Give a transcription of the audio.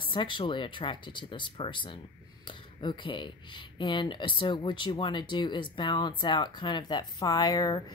sexually attracted to this person. Okay, and so what you want to do is balance out kind of that fire.